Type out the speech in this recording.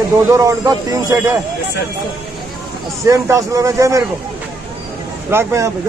दो दो राउंड का 3 सेट है, सेम टास्क लगना चाहिए मेरे को। ट्रैक पे यहाँ पे।